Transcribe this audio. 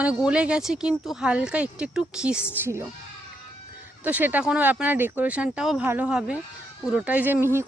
মানে গলে গেছে, কিন্তু হালকা একটু একটু খিস ছিল। তো সেটা কোনো ব্যাপার না, ডেকোরেশনটাও ভালো হবে, পুরোটাই যে মিহি।